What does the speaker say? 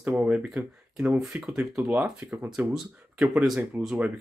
Tem uma webcam que não fica o tempo todo lá, fica quando você usa. Porque eu, por exemplo, uso webcam.